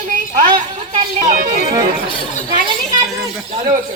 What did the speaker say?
हा? कुठं चालले? झालं नाही का अजून? झालं होतं.